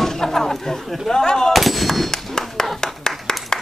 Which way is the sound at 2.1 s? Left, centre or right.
Centre.